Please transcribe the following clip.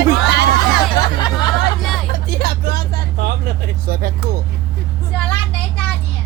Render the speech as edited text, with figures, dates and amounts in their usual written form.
เทียบตัวสั้น พร้อมเลย สวยแพ็คคู่ เสือล้านได้จ้าเนี่ย